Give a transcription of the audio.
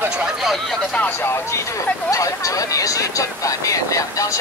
的船票一样的大小，记住，折叠是正反面两张。